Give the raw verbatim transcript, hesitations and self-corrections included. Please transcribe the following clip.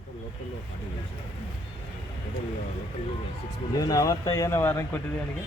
Local forty nine sir total local six. ಇವನು ಅವತ್ತ ಏನೋ ವಾರ್ನಿಂಗ್ ಕೊಟ್ಟಿದ್ದೆ ಅವನಿಗೆ.